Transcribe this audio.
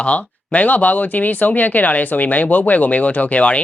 ဟာမန်ယူကဘာကိုကြည့်ပြီးဆုံးဖြတ်ခဲ့တာလဲဆိုပြီးမန်ယူဘုတ်ဖွဲ့ကိုမေးခွန်းထုတ်ခဲ့ပါတယ်။